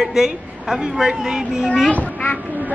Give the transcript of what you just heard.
Birthday. Happy birthday, Nini. Happy.